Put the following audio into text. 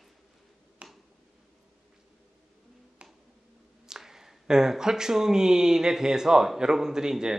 네, 컬큐민에 대해서 여러분들이 이제